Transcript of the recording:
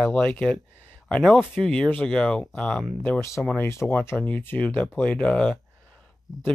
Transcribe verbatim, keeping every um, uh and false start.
I like it. I know a few years ago, um, there was someone I used to watch on YouTube that played uh,